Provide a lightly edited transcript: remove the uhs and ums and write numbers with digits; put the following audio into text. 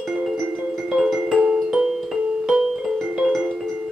(no speech)